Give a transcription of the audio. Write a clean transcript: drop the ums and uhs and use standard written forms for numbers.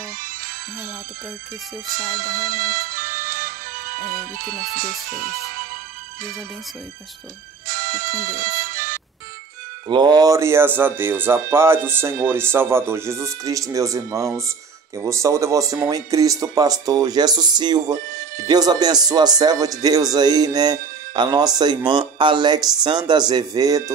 Um relato para que o senhor saiba realmente do que nosso Deus fez. Deus abençoe, pastor. Fique com Deus. Glórias a Deus, a paz do Senhor e Salvador Jesus Cristo, meus irmãos. Quem vos saúde é vosso irmão em Cristo, pastor Gerson Silva. Que Deus abençoe a serva de Deus aí, né? A nossa irmã Alexandra Azevedo.